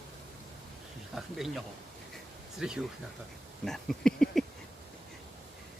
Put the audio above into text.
Lah, benyo. Serius. Nah.